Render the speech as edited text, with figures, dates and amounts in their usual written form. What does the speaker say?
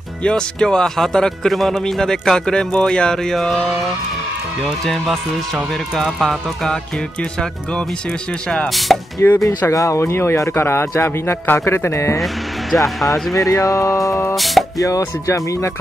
よし、今日は働く車のみんなでかくれんぼをやるよ。幼稚園バス、ショベルカー、パトカー、救急車、ゴミ収集車、郵便車が鬼をやるから、じゃあみんな隠れてね。じゃあ始めるよ。よし、じゃあみんな。